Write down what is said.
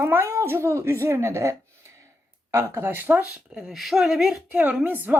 Zaman yolculuğu üzerine de arkadaşlar şöyle bir teorimiz var.